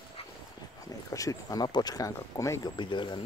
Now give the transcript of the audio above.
Még ha süt a napocskánk, akkor még jobb idő lenne.